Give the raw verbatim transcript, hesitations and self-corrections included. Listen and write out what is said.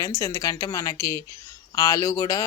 Friends, ఎందుకంటే మనకి ఆలు కూడా.